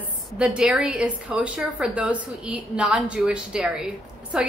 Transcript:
The dairy is kosher for those who eat non-Jewish dairy. So